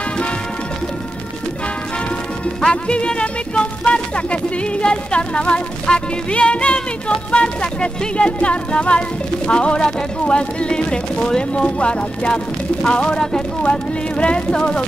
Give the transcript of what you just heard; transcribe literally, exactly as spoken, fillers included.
Aquí viene mi comparsa que sigue el carnaval. Aquí viene mi comparsa que sigue el carnaval. Ahora que Cuba es libre podemos guarachar. Ahora que Cuba es libre todos.